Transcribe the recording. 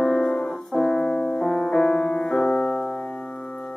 (no speech)